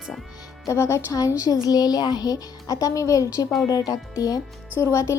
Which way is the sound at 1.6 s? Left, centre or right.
Left.